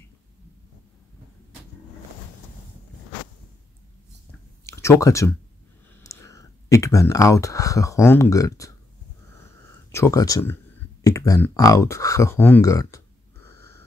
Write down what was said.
Çok açım. Ik ben uitgehongerd. Çok açım. Ik ben uitgehongerd.